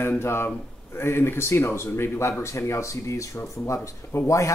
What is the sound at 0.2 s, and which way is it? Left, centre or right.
Speech, left.